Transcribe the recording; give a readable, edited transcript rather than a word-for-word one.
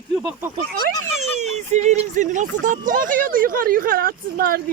Bak bak bak. Ay severim seni, nasıl tatlı bakıyordu yukarı yukarı atsınlar diye.